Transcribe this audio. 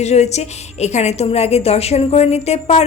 রয়েছে, এখানে তোমরা আগে দর্শন করে নিতে পারো।